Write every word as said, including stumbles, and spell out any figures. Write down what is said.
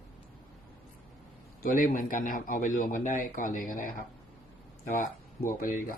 ตัวเลขเหมือนกันนะครับ เอาไปรวมกันได้ก่อนเลยก็ได้ครับ แต่ว่าบวกไปเลยดีกว่า